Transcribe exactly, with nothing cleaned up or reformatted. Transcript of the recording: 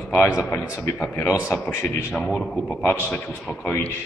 Wpaść, zapalić sobie papierosa, posiedzieć na murku, popatrzeć, uspokoić.